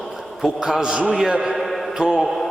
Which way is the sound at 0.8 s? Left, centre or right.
Centre.